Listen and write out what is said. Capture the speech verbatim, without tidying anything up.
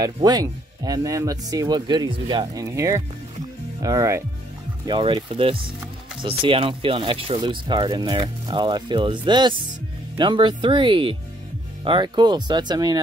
Wing. And then let's see what goodies we got in here. All right, y'all ready for this? So see, I don't feel an extra loose card in there. All I feel is this, number three. All right, cool. So that's, I mean,